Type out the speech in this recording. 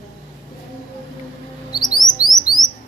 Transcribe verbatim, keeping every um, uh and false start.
(no speech)